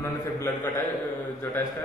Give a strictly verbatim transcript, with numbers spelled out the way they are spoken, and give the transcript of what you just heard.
उन्होंने फिर ब्लड का जो टेस्ट है।